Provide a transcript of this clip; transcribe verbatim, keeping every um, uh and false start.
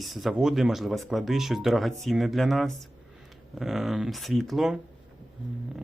Заводи, можливо, склади, щось дорогоцінне для нас, Ем, світло.